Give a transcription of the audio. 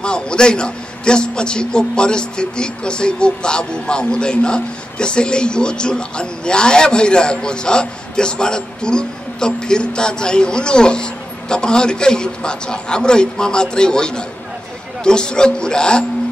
हुँदैन, त्यसपछिको परिस्थिति कसैको काबुमा हुँदैन। त्यसैले यो जुन अन्याय भइरहेको छ त्यसबाट तुरुन्त फिर्ता चाहिँ हुनुहोस्, तपाईहरूकै हितमा छ, हाम्रो हितमा मात्रै होइन। दोस्रो कुरा।